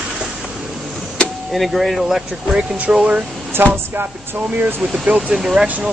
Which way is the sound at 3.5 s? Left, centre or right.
Right.